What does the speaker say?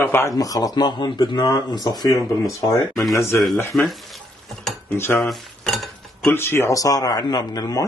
بعد ما خلطناهم بدنا نصفيهم بالمصفاية. بننزل اللحمة مشان كل شيء عصارة عنا من المي.